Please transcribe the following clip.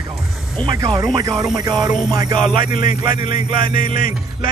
Oh my God, oh my God, oh my God, oh my God. Lightning Link, Lightning Link, Lightning Link.